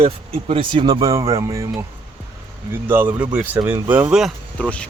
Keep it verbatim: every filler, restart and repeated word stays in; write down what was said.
І пересів на B M W, ми йому віддали. Влюбився він в B M W трошечки.